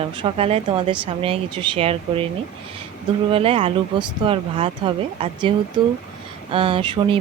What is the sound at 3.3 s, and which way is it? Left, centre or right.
Speech, right.